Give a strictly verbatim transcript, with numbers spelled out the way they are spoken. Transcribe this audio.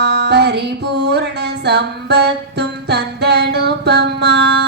பரிபூர்ண சம்பத்தும் தந்தனுப்பம்மா.